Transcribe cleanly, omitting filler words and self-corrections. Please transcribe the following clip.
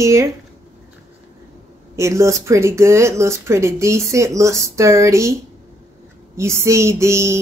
Here, it looks pretty good, looks pretty decent, looks sturdy. You see the